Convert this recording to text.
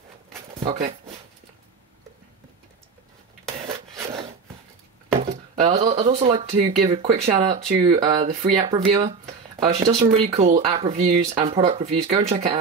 Okay. I'd also like to give a quick shout out to the Free App Reviewer. She does some really cool app reviews and product reviews. Go and check it out.